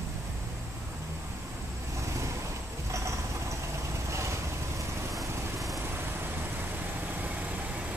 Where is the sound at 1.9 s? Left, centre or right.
Right.